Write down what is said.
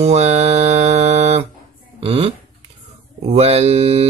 Wa. Wal.